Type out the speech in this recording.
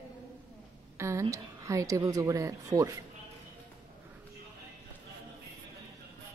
And high tables over here, 4.